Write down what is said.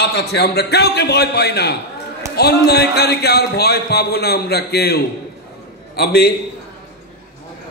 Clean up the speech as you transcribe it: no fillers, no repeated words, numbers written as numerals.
আছে, আমরা কাউকে ভয় পাই না, অন্যায়কারীকে আর ভয় পাবো না আমরা কেউ। আমি।